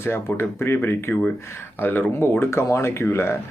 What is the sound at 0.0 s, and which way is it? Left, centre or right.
Speech, left.